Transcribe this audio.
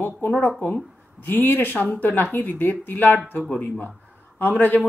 কোনো রকম ধীর শান্ত নাহি হৃদে তিলার্ধ গরিমা। আমরা যেমন